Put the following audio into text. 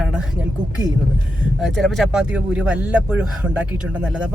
ഞാൻ കുക്ക് ചെയ്യുന്നത്. ചിലപ്പോൾ ചപ്പാത്തിയോ പൂരിയോ വല്ലപ്പോഴും ഉണ്ടാക്കിയിട്ടുണ്ടെന്നല്ലത്. അപ്പോൾ